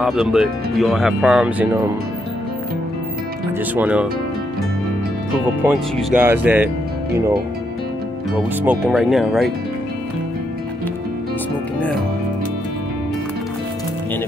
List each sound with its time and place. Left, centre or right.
0.0 s speech: centre
3.7 s speech: centre
5.6 s speech: centre
8.6 s speech: centre